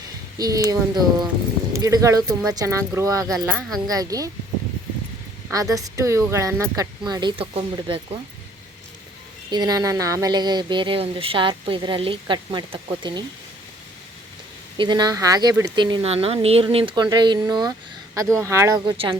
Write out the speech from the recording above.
ಈ ಒಂದು ಗಿಡಗಳು ತುಂಬ ಚೆನ್ನಾಗಿ ಗ್ರೋ ಆಗಲ್ಲ. ಹಾಗಾಗಿ ಆದಷ್ಟು ಇವುಗಳನ್ನು ಕಟ್ ಮಾಡಿ ತೊಗೊಂಬಿಡಬೇಕು. ಇದನ್ನು ನಾನು ಆಮೇಲೆ ಬೇರೆ ಒಂದು ಶಾರ್ಪ್ ಇದರಲ್ಲಿ ಕಟ್ ಮಾಡಿ ತಕ್ಕೋತೀನಿ. ಇದನ್ನು ಹಾಗೆ ಬಿಡ್ತೀನಿ ನಾನು. ನೀರು ನಿಂತ್ಕೊಂಡ್ರೆ ಇನ್ನೂ ಅದು ಹಾಳಾಗೋ ಚಾನ್ಸ್.